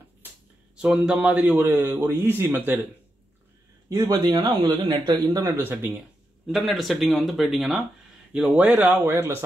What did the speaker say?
So இந்த மாதிரி ஒரு ஈஸி மெத்தடு. இது பார்த்தீங்கன்னா உங்களுக்கு internet setting. Internet setting வந்து போயிட்டீங்கன்னா இதில் ஒயரா ஒயர்லெஸ்ஸா.